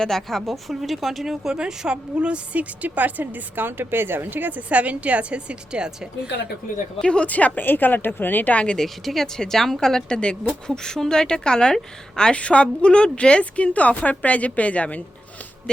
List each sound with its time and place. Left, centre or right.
0.0 s speech: centre
7.0 s a woman's voice: centre
8.8 s a woman's voice: centre; by 15.0 s left